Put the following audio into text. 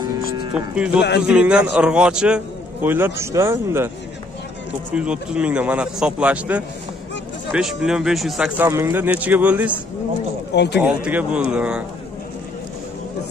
930 mingdan irg'ochi qo'ylar tushdi unda. 930 mingdan mana hisoblashdi. 5 million 580 mingda nechiga bo'ldingiz? 6ga. 6ga bo'ldi.